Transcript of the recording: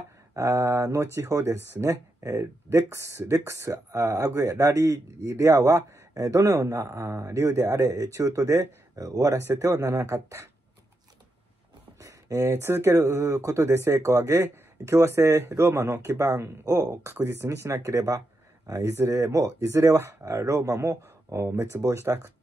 農地法ですね。レックス・アグラリアは、どのような理由であれ、中東で終わらせてはならなかった。続けることで成果を上げ、共和制ローマの基盤を確実にしなければ、いずれはローマも滅亡した。